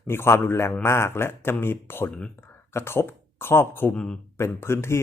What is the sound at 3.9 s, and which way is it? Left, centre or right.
Speech, centre.